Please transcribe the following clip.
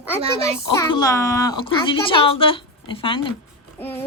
Arkadaşlar. Okula. Okul zili çaldı. Efendim.